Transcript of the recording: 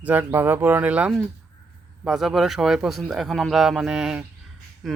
যাক, ভাজা পোড়া নিলাম। ভাজা পোড়া সবাই পছন্দ। এখন আমরা মানে।